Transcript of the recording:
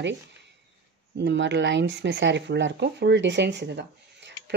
இந்த மாதிரி லைன்ஸுமே சாரீ ஃபுல்லாக இருக்கும். ஃபுல் டிசைன்ஸ் இது தான்.